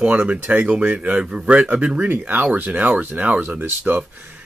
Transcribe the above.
Quantum entanglement. I've been reading hours and hours and hours on this stuff.